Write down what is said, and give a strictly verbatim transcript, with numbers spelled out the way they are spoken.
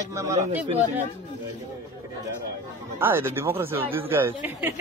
Ah, the democracy of these guys.